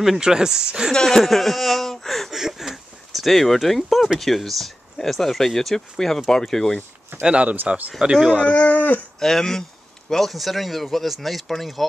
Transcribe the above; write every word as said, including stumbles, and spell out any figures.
And Chris. Today we're doing barbecues. Yes, that's right, YouTube. We have a barbecue going in Adam's house. How do you feel, Adam? Um, well, considering that we've got this nice burning hot